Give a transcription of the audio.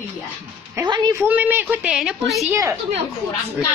哎，换衣服，妹妹，快点，要补习了。都没有裤子。